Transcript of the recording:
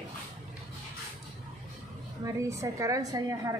Mari sekarang saya.